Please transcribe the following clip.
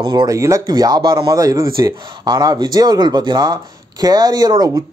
அவங்களோட இலக்கு வியாபாரமாக தான் இருந்துச்சு. ஆனால் விஜய் அவர்கள் பார்த்தீங்கன்னா கேரியரோட